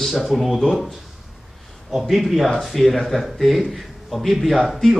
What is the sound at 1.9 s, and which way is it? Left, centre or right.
A man's voice, centre.